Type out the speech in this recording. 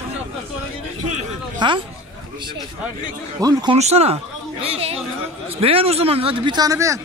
Ha? Oğlum bir konuşsana. Beğen o zaman, hadi bir tane beğen.